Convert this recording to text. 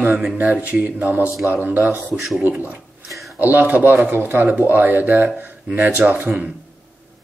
Möminlər ki, namazlarında xuşuludular. Allah Təbaraka və Teala bu ayədə nəcatın,